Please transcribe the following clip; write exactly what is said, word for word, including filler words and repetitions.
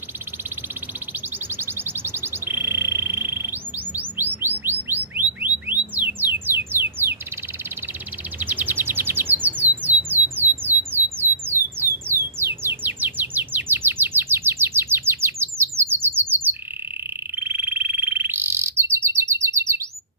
(no speech)